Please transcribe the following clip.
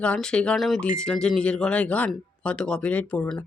গান, সেই কারণে আমি দিয়েছিলাম যে নিজের গলায় গান হয়তো কপিরাইট পড়বে না।